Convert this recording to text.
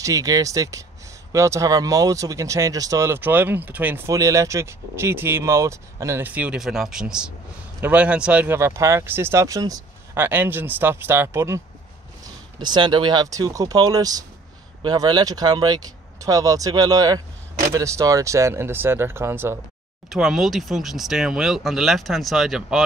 Gear stick. We also have our mode, so we can change our style of driving between fully electric, GTE mode, and then a few different options. On the right hand side we have our park assist options, our engine stop start button. In the center we have two cup holders. We have our electric handbrake, 12 volt cigarette lighter, and a bit of storage then in the center console. To our multifunction steering wheel, on the left hand side you have all